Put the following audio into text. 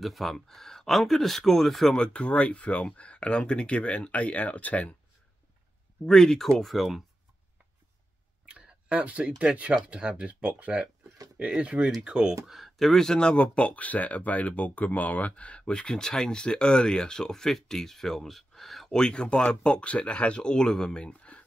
The fun. I'm going to score the film a great film, and I'm going to give it an 8 out of 10. Really cool film. Absolutely dead chuffed to have this box set. It is really cool. There is another box set available, Grimara, which contains the earlier sort of 50s films. Or you can buy a box set that has all of them in.